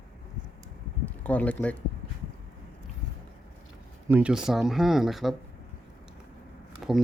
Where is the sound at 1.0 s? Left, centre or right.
Centre.